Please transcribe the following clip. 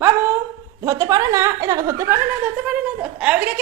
বাবু ধরতে পারে না, এই দেখো ধরতে পারে না, ধরতে পারে না। ওদিকে।